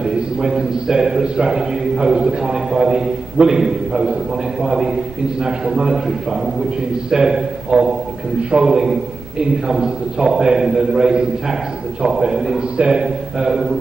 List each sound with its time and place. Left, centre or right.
0.0 s a man's voice: centre
7.1 s a man's voice: centre
8.7 s a man's voice: centre